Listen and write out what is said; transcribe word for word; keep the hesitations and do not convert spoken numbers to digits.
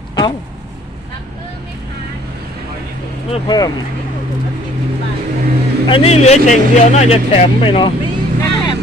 เอ้า รับเพิ่มไหมคะ ไม่เพิ่ม อันนี้เหลือเข่งเดียวน่าจะแถมไปเนาะ ไม่แถม